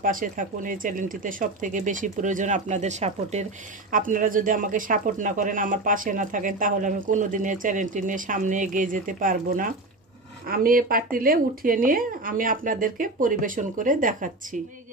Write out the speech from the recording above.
পাশে থাকুন। এই চ্যানেলটিতে সব থেকে বেশি প্রয়োজন আপনাদের সাপোর্টের। আপনারা যদি আমাকে সাপোর্ট না করেন, আমার পাশে না থাকেন, তাহলে আমি কোনোদিন এই চ্যানেলটি নিয়ে সামনে এগিয়ে যেতে পারবো না। আমি এ পাতিলে উঠিয়ে নিয়ে আমি আপনাদেরকে পরিবেশন করে দেখাচ্ছি।